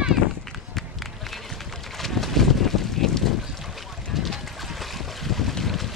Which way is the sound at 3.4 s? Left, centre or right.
Centre.